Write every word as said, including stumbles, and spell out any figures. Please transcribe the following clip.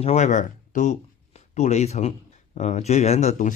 圈外边都镀了一层呃绝缘的东西。